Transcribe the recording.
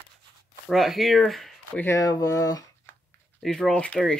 Right here, we have, these are all Sterry